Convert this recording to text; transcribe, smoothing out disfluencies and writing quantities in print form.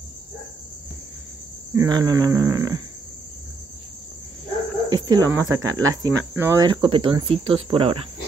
No, no, no, no, no, no. Este lo vamos a sacar. Lástima. No va a haber copetoncitos por ahora.